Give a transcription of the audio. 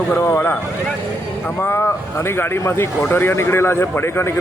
કરવાવાળા. આમાં આની ગાડીમાંથી કોટરિયા નીકળેલા છે, પડેકા નીકળેલા.